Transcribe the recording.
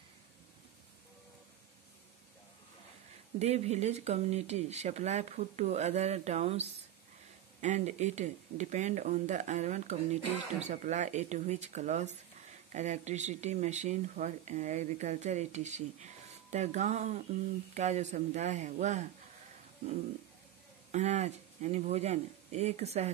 The village community supply food to other towns and it depend on the urban communities to supply it, which clothes, electricity, machine for agriculture etc. तो गांव का जो समुदाय है वह अनाज यानी भोजन एक शहर।